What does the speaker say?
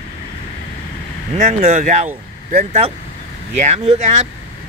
Ngăn ngừa gầu trên tóc, giảm huyết áp.